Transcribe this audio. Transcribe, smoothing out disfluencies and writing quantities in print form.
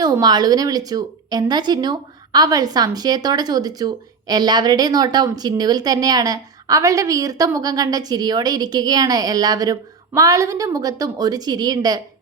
മാളുവിനെ വിളിച്ചു. എന്താ ചിന്നു? അവൾ സംശയത്തോടെ ചോദിച്ചു. എല്ലാവരുടെയും നോട്ടം ചിന്നുവിൽ തന്നെയാണ്. അവളുടെ വീർത്ത മുഖം കണ്ട ചിരിയോടെ ഇരിക്കുകയാണ് എല്ലാവരും. മാളുവിന്റെ മുഖത്തും ഒരു ചിരിയുണ്ട്.